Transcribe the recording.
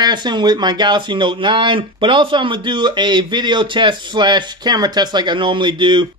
Comparison with my Galaxy Note 9, but also I'm gonna do a video test slash camera test like I normally do.